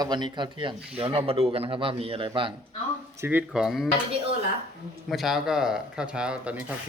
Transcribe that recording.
วันนี้ข้าวเที่ยง เดี๋ยวเรามาดูกันนะครับว่ามีอะไรบ้าง อ๋อ ชีวิตของ วิดีโอเหรอ เมื่อเช้าก็ข้าวเช้าตอนนี้ข้าวเที่ยง